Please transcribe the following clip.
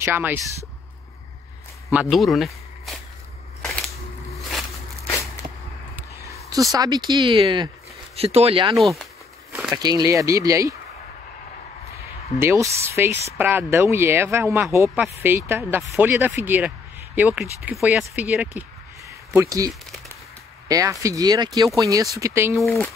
Chá mais maduro, né? Tu sabe que se tu olhar no... Pra quem lê a Bíblia aí, Deus fez para Adão e Eva uma roupa feita da folha da figueira. Eu acredito que foi essa figueira aqui, porque é a figueira que eu conheço que tem o...